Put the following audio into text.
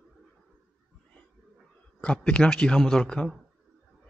Taková pěkná štíhlá motorka.